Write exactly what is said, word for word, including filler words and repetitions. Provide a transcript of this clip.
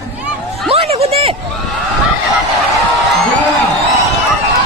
मारने को दे।